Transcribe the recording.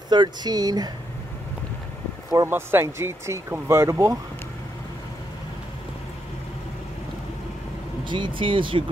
13 Ford Mustang GT convertible. GT is your